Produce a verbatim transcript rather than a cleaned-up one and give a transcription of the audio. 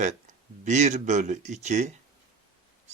Evet, bir bölü iki.